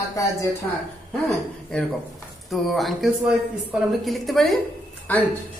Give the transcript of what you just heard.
কাকা, জেঠা, হ্যাঁ, এরকম। তো uncle's wife is call আমরা কি লিখতে পারি? আন্ট।